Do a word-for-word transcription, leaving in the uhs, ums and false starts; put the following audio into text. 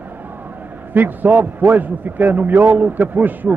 Figo sobe, Pojo fica no miolo, Capucho.